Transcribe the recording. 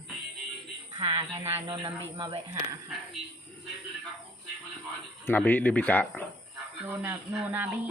พาทนายนนท์บิมาแวะหาค่ะ นาบิหรือบิตะ โนนาบิ.